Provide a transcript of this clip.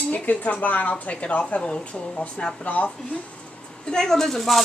You can come by and I'll take it off. I have a little tool. I'll snap it off. The dangle doesn't bother.